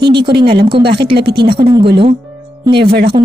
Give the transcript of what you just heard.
Hindi ko rin alam kung bakit lapitin ako ng gulo. Never ako.